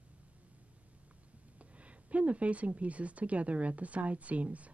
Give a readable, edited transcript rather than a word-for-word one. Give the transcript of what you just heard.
Pin the facing pieces together at the side seams.